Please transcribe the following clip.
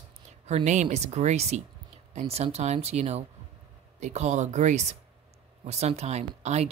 Her name is Gracie, and sometimes, you know, they call her Grace, or sometimes I.